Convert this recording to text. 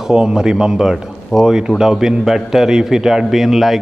Home remembered, oh, it would have been better if it had been like.